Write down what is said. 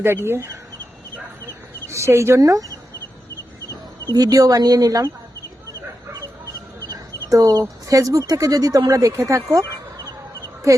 দাঁড়িয়ে, সেই জন্য ভিডিও বানিয়ে নিলাম। তো ফেসবুক থেকে যদি তোমরা দেখে থাকো।